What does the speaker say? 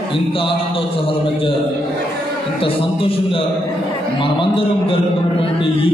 ఇంత ఆనందోత్సాహాల మధ్య ఇంత సంతోషంగా మనమందరం జరుపుకున్నటువంటి ఈ